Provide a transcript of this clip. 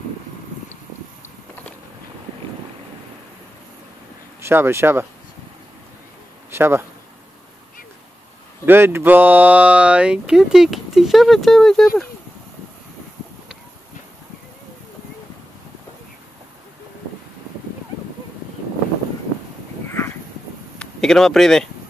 Shaba, shaba. Shaba. Good boy. Kitty, kitty, shaba, shaba, shaba. Ikra ma pride.